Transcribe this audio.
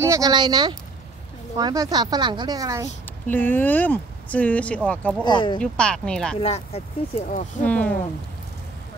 เรียกอะไรนะ หอยภาษาฝรั่งเขาเรียกอะไร ลืม ซื่อสิออกก็บ่ออก อยู่ปากนี่ล่ะ นี่ละ แต่คือสิออก คือบ่ออก